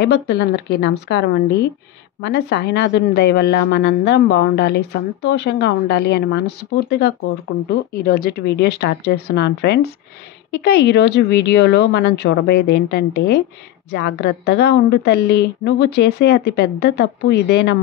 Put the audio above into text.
భక్తులందరికీ నమస్కారం అండి. మన సాయినాథుని దయ వల్ల మనందరం బాగుండాలి, సంతోషంగా ఉండాలి అని మనస్ఫూర్తిగా కోరుకుంటూ ఈరోజు వీడియో స్టార్ట్ చేస్తున్నాను ఫ్రెండ్స్. ఇక ఈరోజు వీడియోలో మనం చూడబోయేది ఏంటంటే, జాగ్రత్తగా ఉండు తల్లి, నువ్వు చేసే అతి పెద్ద తప్పు ఇదేనమ్మా.